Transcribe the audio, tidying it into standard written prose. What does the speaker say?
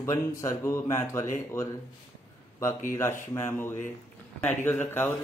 शुभन sir को math वाले और बाकी राशि मैम हो गए। मेडिकल रखा और।